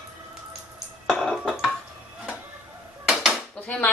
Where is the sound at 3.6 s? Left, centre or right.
Centre.